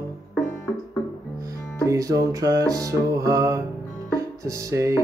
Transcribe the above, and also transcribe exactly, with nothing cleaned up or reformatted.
Please don't try so hard to save.